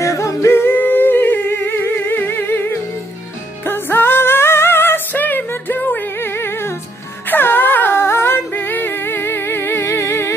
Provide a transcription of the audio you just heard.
Me, 'cause all I seem to do is hurt me.